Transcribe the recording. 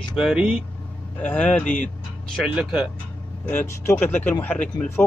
إجباري. هذه تشعل لك، توقظ لك المحرك من الفوق.